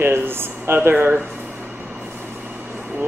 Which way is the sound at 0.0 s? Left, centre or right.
Right.